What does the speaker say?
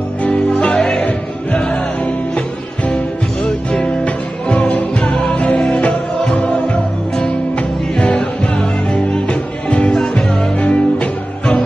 Oke.